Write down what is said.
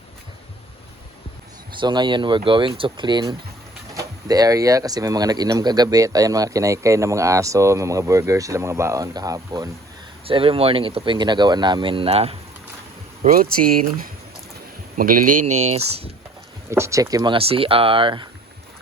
So ngayon we're going to clean the area kasi may mga nag-inom kagabi. At ayan, mga kinaykay na mga aso, may mga burger sila, mga baon kahapon. So every morning ito po yung ginagawa namin na routine. Maglilinis, i-check yung mga CR.